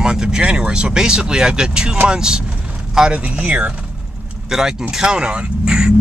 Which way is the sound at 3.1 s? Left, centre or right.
Right.